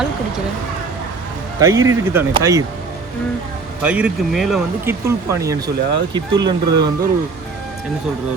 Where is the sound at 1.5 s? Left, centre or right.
Centre.